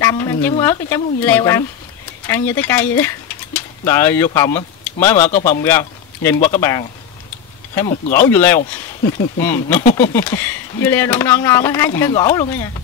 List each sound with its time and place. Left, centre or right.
0.0 s speech: centre
5.3 s a man's voice: left
5.6 s a man's voice: centre
8.3 s speech: centre
8.5 s speech: left
9.4 s speech: centre